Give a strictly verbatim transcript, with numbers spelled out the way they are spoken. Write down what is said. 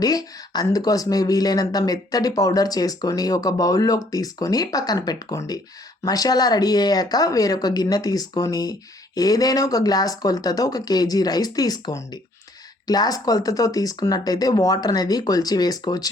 అందుకోసమే వీలైనంత మెత్తటి పౌడర్ చేసుకొని ఒక బౌల్లోకి తీసుకొని పక్కన పెట్టుకోండి. మసాలా రెడీ అయ్యాక వేరొక గిన్నె తీసుకొని ఏదైనా ఒక గ్లాస్ కొలతతో ఒక కేజీ రైస్ తీసుకోండి. గ్లాస్ కొలతతో తీసుకున్నట్టయితే వాటర్ అనేది కొలిచి వేసుకోవచ్చు.